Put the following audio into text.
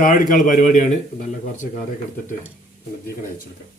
ചായ പരിപാടിയാണ്. നല്ല കുറച്ച് കറിയൊക്കെ എടുത്തിട്ട് തീക്കണ അയച്ചു കൊടുക്കാം.